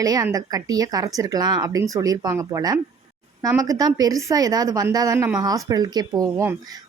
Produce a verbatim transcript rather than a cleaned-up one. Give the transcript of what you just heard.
அந்த கட்டியை கரைச்சிருக்கலாம் அப்படின்னு சொல்லியிருப்பாங்க போல். நமக்கு தான் பெருசாக ஏதாவது வந்தால் தான் நம்ம ஹாஸ்பிட்டலுக்கே போவோம்.